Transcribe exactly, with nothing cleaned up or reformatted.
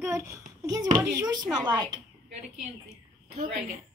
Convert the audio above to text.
Good. Mackenzie, what does yours smell like? Go to Kenzie. Coconut.